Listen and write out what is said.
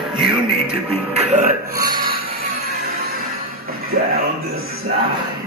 You need to be cut down to size.